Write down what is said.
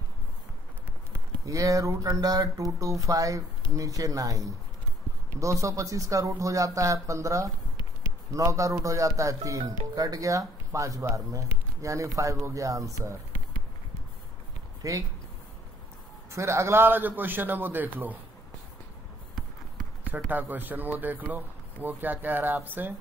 ये root under 225 नीचे 9, 225 का रूट हो जाता है 15, 9 का रूट हो जाता है 3, कट गया 5 बार में, यानी 5 हो गया आंसर। ठीक, फिर अगला वाला जो क्वेश्चन है वो देख लो, छठा क्वेश्चन वो देख लो, वो क्या कह रहा है आपसे।